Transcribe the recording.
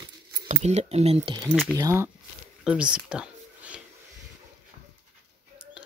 قبل ما ندهنوا بها بالزبده.